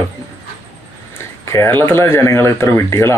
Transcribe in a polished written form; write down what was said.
കേരളത്തിലെ ജനങ്ങൾ ഇത്ര വിഡ്ഢികളാണ്.